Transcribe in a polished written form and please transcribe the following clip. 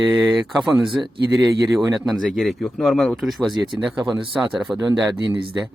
Kafanızı ileriye geriye oynatmanıza gerek yok. Normal oturuş vaziyetinde kafanızı sağ tarafa döndürdüğünüzde.